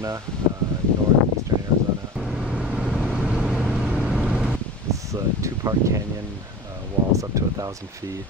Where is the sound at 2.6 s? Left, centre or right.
Centre.